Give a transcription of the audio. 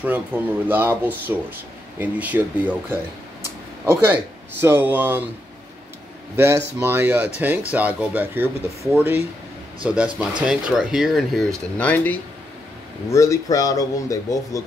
Shrimp from a reliable source, and you should be okay. Okay, so that's my tanks. I go back here with the 40. So that's my tanks right here, and here's the 90. Really proud of them. They both look